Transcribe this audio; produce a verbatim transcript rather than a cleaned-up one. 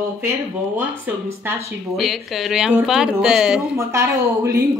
Ofer vouă să gustați și voi. Fiecăruia în parte. Nostru, măcar o lingură.